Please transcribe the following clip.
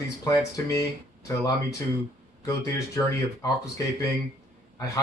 These plants to me to allow me to go through this journey of aquascaping. I